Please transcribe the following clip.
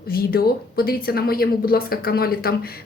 Відео. Подивіться на моєму, будь ласка, каналі, там.